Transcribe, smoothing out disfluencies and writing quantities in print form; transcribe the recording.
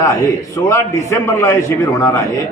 आहे. 16 डिसेंबरला हे शिबिर होणार आहे.